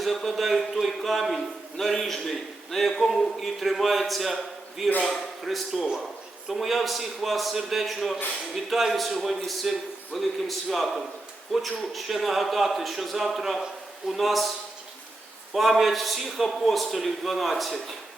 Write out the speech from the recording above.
Закладають той камінь наріжний, на якому і тримається віра Христова. Тому я всіх вас сердечно вітаю сьогодні з цим великим святом. Хочу ще нагадати, що завтра у нас пам'ять всіх апостолів 12.